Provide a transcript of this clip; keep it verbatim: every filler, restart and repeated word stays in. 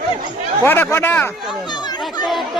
কটা কটা?